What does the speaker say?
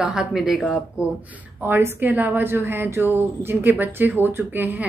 राहत मिलेगा आपको। और इसके अलावा जो है, जो जिनके बच्चे हो चुके हैं।